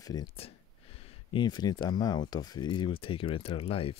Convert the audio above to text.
infinite amount of, it will take your entire life.